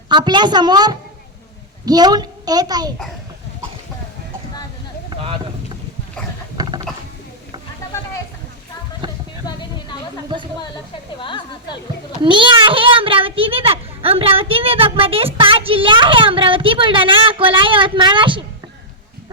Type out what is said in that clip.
आपल्या समोर घेऊन येत आहे. मी आहे अमरावती विभाग. अमरावती विभागमध्ये 5 जिल्हे आहे: अमरावती, बुलढाणा, अकोला, यवतमाळ, वाशिम.